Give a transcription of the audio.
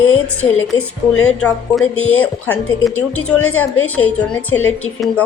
ছেলেকে স্কুলে ড্রপ করে দিয়ে ওখান থেকে ডিউটি চলে যাবে, সেই জন্য ছেলের টিফিন বক্স।